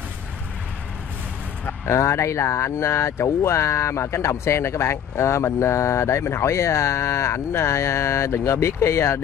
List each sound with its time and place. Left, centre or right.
1.9 s speech: left